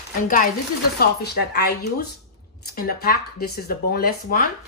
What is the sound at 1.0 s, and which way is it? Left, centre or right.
Speech, left.